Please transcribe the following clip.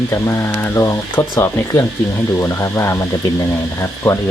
จะมาลองทดสอบในเครื่องจริงให้ดูนะครับ ว่ามันจะเป็นยังไงนะครับ ก่อนอื่น